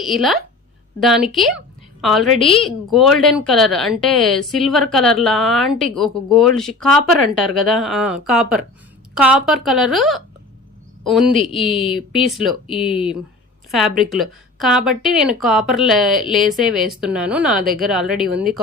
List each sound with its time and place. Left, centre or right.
0.0 s a woman's voice: centre
11.7 s speech: centre
12.1 s a woman's voice: centre
13.7 s a woman's voice: centre